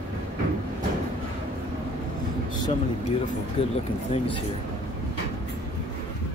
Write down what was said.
So many beautiful, good-looking things here.